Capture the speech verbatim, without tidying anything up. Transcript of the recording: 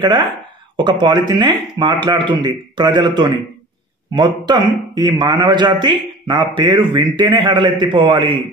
ఇక్కడ ఒక పాలిథినే మాట్లాడుతుంది ప్రజలతోని. మొత్తం ఈ మానవ జాతి నా పేరు వింటేనే హడలెత్తిపోవాలి.